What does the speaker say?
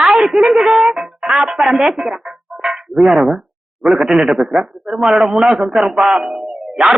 ஆயிரம் கிழிஞ்சது, அப்புறம் பேசிக்கிறேன். இவ யாரவ இவ்வளவு கட்ட பேசுறா? பெருமாளோட மூணாவது சம்சாரம்ப்பா. யார்?